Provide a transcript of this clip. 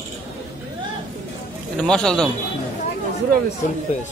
এটা মশাল দম। Full fresh.